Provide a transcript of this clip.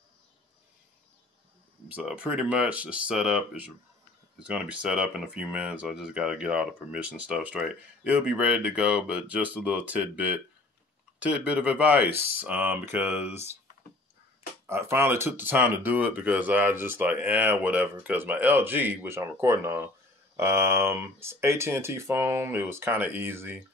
So pretty much the setup is it's going to be set up in a few minutes. I just got to get all the permission stuff straight. It'll be ready to go, but just a little tidbit of advice, because I finally took the time to do it because I just like, whatever. Because my LG, which I'm recording on, AT&T phone, it was kind of easy.